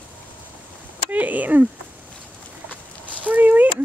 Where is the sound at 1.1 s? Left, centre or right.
Right.